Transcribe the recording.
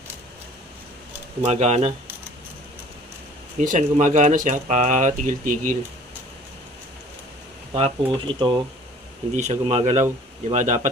Gumagana. Minsan gumagana siya, patigil-tigil. Tapos ito, hindi siya gumagalaw. Di ba dapat